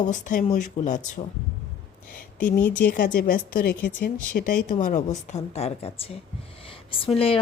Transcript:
অবস্থায় মশগুল আছো। তিনি যে কাজে ব্যস্ত রেখেছেন সেটাই তোমার অবস্থান তার কাছে। বিসমিল্লাহির।